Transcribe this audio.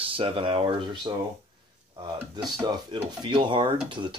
7 hours or so. This stuff, it'll feel hard to the